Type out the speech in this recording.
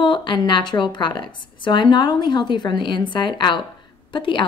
And natural products. So I'm not only healthy from the inside out, but the